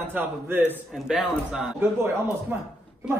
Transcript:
On top of this and balance on. Good boy, almost, come on, come on.